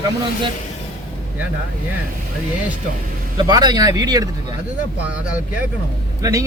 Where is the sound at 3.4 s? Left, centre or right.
Centre.